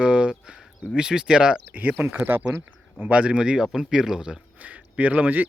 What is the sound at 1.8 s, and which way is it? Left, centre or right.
Speech, right.